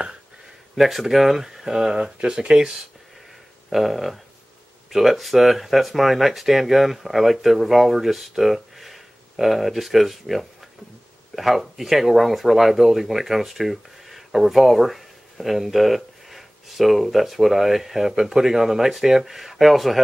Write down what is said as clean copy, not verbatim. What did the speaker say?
next to the gun, just in case. So that's my nightstand gun. I like the revolver just because, you know, how you can't go wrong with reliability when it comes to a revolver, and so that's what I have been putting on the nightstand. I also have